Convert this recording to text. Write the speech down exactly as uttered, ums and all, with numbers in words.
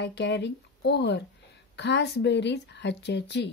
Carrying over, खास berries हातच्याची.